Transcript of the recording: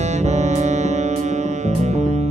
(no speech)